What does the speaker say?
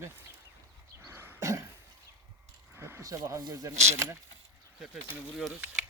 Hep dışa bakan gözlerin üzerine tepesini vuruyoruz.